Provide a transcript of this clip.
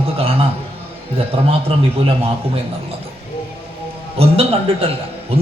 നമുക്ക് കാണാം ഇത് എത്രമാത്രം വിപുലമാക്കുമെന്നുള്ളത്. ഒന്നും കണ്ടിട്ടല്ല.